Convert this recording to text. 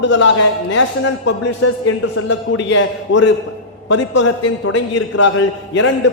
கூடுதலாக national publishers என்று சொல்லக்கூடிய ஒரு பதிப்பகத்தையும் தொடங்கி இருக்கிறார்கள். இரண்டு.